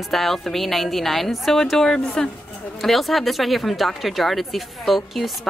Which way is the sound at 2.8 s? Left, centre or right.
Centre.